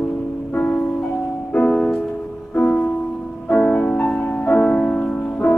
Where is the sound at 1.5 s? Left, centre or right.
Centre.